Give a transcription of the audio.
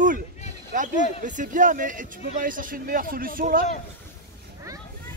Abdoul, mais c'est bien, mais tu peux pas aller chercher une meilleure solution là?